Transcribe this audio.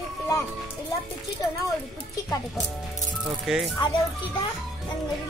இருக்குல்ல, இதெல்லாம் பிச்சுட்டோம்னா ஒரு குச்சி கிடைக்கும். ஓகே. அதை வச்சு தான் நாங்கள்.